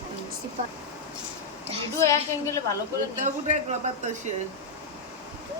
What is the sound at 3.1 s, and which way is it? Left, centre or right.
Speech, right.